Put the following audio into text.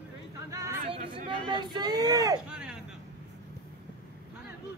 Hüseyin izin verme Hüseyin.